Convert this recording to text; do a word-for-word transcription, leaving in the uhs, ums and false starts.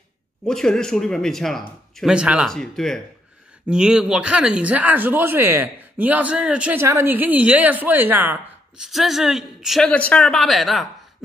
我确实手里边没钱了，没钱了。对，你我看着你才二十多岁，你要真是缺钱了，你给你爷爷说一下，真是缺个千儿八百的。